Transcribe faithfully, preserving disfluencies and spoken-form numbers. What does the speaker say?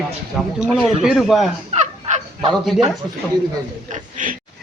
তুমি মনে করো পেরু বা। ভালো থাকেন, সুস্থ থাকবেন।